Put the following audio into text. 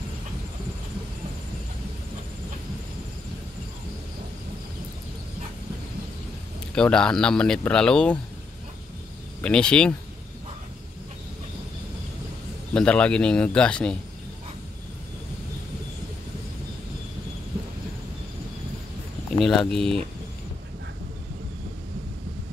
Oke, udah 6 menit berlalu. Finishing. Bentar lagi nih ngegas nih. Ini lagi.